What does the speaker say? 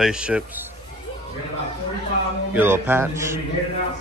Spaceships. Get a little patch.